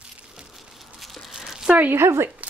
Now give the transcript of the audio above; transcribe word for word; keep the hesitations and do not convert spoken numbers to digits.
Sorry, you have like